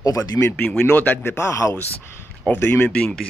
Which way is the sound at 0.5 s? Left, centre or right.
Centre.